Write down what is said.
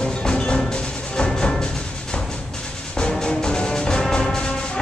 (no speech)